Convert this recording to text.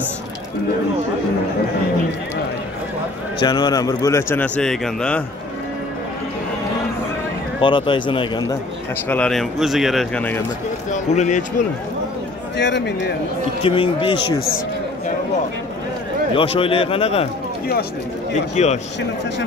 Jonivor ham bir bo'lakcha narsa ekanda. Qora tayson ekanda. Qashqalari ham o'ziga yarashgan ekanda. Puli nechi pul? 2,5 ming. 2500. Yosh oyligi qanaqa? 2 yoshli. 2 yosh.